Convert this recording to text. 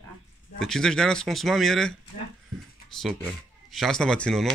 De 50 de ani ați consumat miere? Da. Super. Și asta v-a ținut, nu?